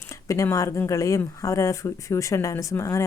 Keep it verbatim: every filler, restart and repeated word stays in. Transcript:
പിന്നെ മാർഗം കളിയും അവരെ ഫ്യൂഷൻ ഡാൻസും അങ്ങനെ.